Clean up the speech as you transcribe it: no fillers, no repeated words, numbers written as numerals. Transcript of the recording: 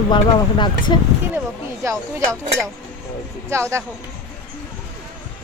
বারবার আমাকে ডাকছে। কি নেবো কি? যাও তুমি, যাও তুমি, যাও যাও দেখো।